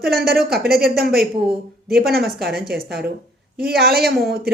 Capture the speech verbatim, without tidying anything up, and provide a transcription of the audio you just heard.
భక్తులందరూ కపిలతీర్థం వైపు దీప నమస్కారం చేస్తారు. ఈ ఆలయము.